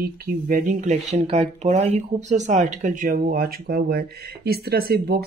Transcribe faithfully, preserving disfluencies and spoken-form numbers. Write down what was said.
की wedding collection का एक बड़ा ही खूबसूरत सा आर्टिकल जो है वो आ चुका हुआ है। इस तरह से बॉक्स।